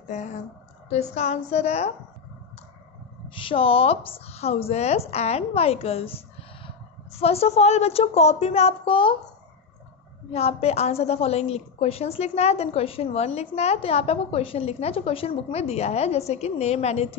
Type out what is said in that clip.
हैं। तो इसका आंसर है shops, houses and vehicles. First of all बच्चों, कॉपी में आपको यहाँ पे answer the following questions लिखना है, then question 1 लिखना है। तो यहाँ पे आपको क्वेश्चन लिखना है जो क्वेश्चन बुक में दिया है, जैसे कि नेम एनी।